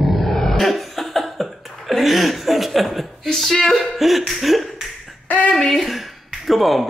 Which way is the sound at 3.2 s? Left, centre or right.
Centre.